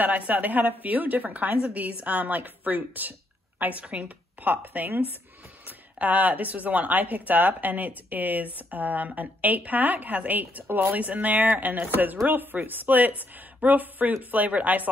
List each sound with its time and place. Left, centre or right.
0.0 s speech: right